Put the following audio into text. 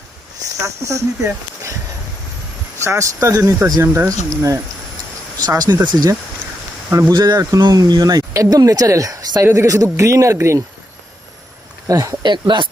শ্বাস প্রশ্বাস নিতে, শ্বাসটা যে নিতেছি আমরা, মানে শ্বাস নিতেছি যে, মানে বোঝা যার কোনো ইয়ে নাই। একদম ন্যাচারাল, চারিদিকে শুধু গ্রিন আর গ্রিন। এক রাস্তা।